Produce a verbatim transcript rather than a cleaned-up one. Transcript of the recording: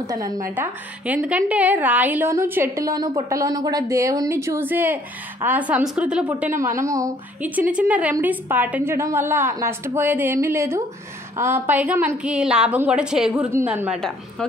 అనమాట. ఎందుకంటే రాయిలోను చెట్టులోను పుట్టలోను కూడా దేవుణ్ణి చూసే ఆ సంస్కృతిలో పుట్టిన మనము ఈ చిన్న చిన్న రెమెడీస్ పాటించడం వల్ల నష్టపోయేది ఏమీ లేదు, పైగా మనకి లాభం కూడా చేకూరుతుంది అనమాట.